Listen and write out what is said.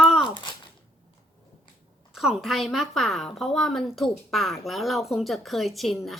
อบ ของไทยมากกว่า เพราะว่ามันถูกปากแล้วเราคงจะเคยชินนะ